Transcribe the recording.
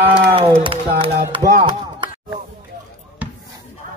Foul, Talaba.